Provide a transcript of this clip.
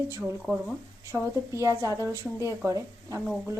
ঝোল করব। সবাই তো পেঁয়াজ আদা রসুন দিয়ে করে, আমি ওগুলো।